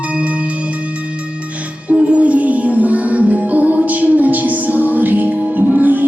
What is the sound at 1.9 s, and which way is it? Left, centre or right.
Music, right.